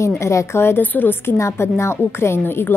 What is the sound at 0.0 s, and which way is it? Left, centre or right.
Speech, left.